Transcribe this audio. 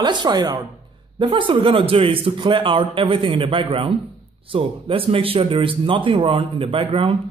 Let's try it out. The first thing we're going to do is to clear out everything in the background. So let's make sure there is nothing wrong in the background.